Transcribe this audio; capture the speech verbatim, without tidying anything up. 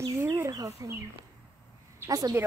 Beautiful thing. Not so beautiful.